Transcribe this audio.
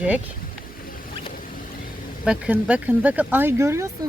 Bakın bakın bakın. Ay görüyorsunuz.